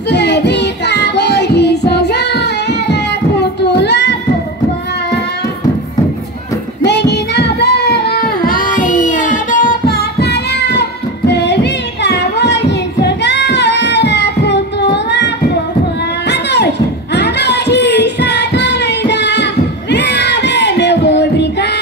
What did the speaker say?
Vem brincar, boi de São João, ela é cultura popular. Menina bela, rainha do batalhão. Vem brincar, boi de São João, ela é cultura popular. A noite está tão linda, venha ver meu boi brincar.